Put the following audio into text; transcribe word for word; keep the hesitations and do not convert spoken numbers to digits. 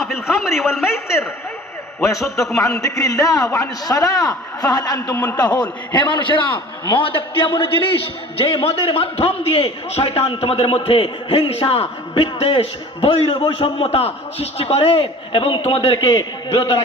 Feel খামরি ওয়াল মাইসির ওয়ায়াসুদ্দুকুম আন যিকরিল্লাহ ওয়া আনিস সালাহ ফাহাল আনতুম মুনতাহুন। হে মানুষেরা, মদ একটি এমন জিনিস যে মদের মাধ্যম দিয়ে শয়তান তোমাদের মধ্যে হিংসা, বিদ্বেষ, বৈর বৈষম্যতা সৃষ্টি করে এবং তোমাদেরকে বিরত।